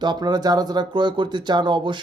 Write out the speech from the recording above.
তো আপনারা যারা যারা ক্রয় করতে চান অবশ্যই।